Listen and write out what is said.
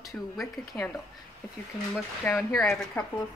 To wick a candle. If you can look down here, I have a couple of